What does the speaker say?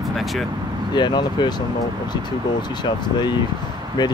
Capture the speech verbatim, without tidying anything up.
for next year. Yeah, and on a personal note, obviously two goals yourself today. You made